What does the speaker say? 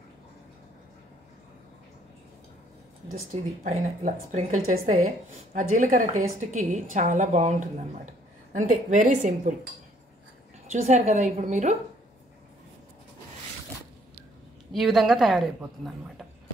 Just ఇది పైన ఇలా స్ప్రింకిల్ చేస్తే ఆ జీలకర్ర టేస్ట్కి చాలా బాగుంటుంది అన్నమాట. అంతే, వెరీ సింపుల్. చూసారు కదా, ఇప్పుడు మీరు ఈ విధంగా తయారైపోతుంది అన్నమాట.